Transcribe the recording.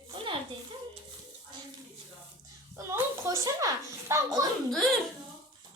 O neredeydi? Lan oğlum koysana. Ben koy. Oğlum dur.